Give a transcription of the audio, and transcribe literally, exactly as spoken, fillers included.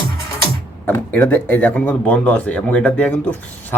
এবং এটাতে এই যে এখন কিন্তু বন্ধ আছে এবং এটা দিয়ে কিন্তু।